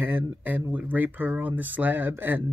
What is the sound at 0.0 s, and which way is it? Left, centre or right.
Speech, right.